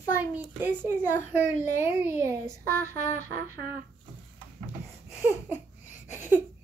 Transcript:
Find me. This is a hilarious. Ha ha ha ha.